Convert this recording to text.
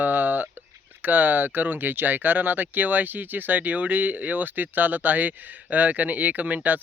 करून घ्यायची आहे. कारण आता KYCची साईट एवढी व्यवस्थित चालत आहे, कारण एक मिनटाचा.